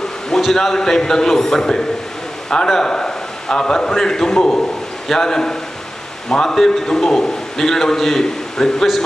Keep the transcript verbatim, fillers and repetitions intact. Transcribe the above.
ಮೂಜಿನಾಲ್ type ದಗ್ಲು ಬರ್ಪೆ. ಆಡ ಆ ಬರ್ಪಣೆ ತುಂಬು ಯಾನ ಮಾತೇರ್ದು ತುಂಬು ನಿಗಲಡ ಒಂಜಿ ರಿಕ್ವೆಸ್ಟ್.